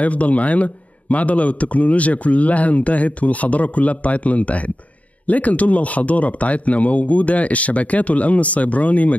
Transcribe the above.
هيفضل معانا، ما عدا لو التكنولوجيا كلها انتهت والحضارة كلها بتاعتنا انتهت. لكن طول ما الحضارة بتاعتنا موجودة، الشبكات والأمن السيبراني.